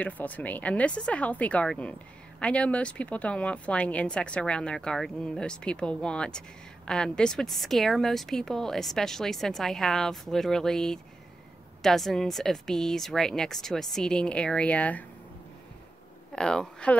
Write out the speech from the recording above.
Beautiful to me. And this is a healthy garden. I know most people don't want flying insects around their garden. Most people want, this would scare most people, especially since I have literally dozens of bees right next to a seating area. Oh, hello.